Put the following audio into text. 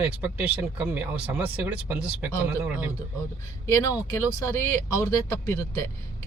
Expectation ಕಮ್ಮಿ, ಅವ್ರ ಸಮಸ್ಯೆಗಳಿಗೆ ಸ್ಪಂದಿಸಬೇಕು ಅನ್ನೋದು ಅವ್ರ ಹೌದು, ಏನೋ ಕೆಲವು ಸಾರಿ ಅವ್ರದ್ದೇ ತಪ್ಪಿರುತ್ತೆ.